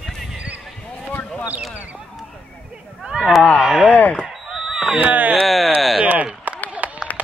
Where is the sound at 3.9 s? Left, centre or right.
Left.